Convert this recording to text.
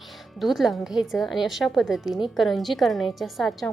दूध लावून घ्यायचं आणि अशा पद्धतीने करंजी करण्याच्या साच्या.